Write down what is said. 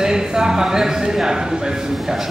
Senza aver segnato un pezzo di carta.